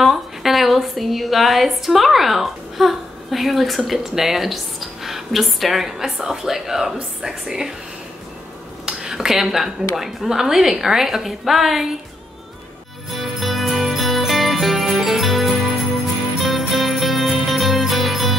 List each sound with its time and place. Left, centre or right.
0.0 s a woman's voice: centre
8.8 s speech: centre
13.1 s music: centre